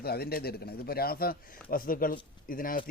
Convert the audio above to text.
അതിന്റെ ഇത് എടുക്കണം. ഇതിപ്പോൾ രാസ വസ്തുക്കൾ ഇതിനകത്ത്.